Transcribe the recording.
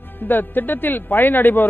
இந்த திட்டத்தில் பயனடைபவர்.